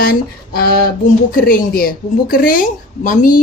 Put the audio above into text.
Bumbu kering dia. Bumbu kering, Mami.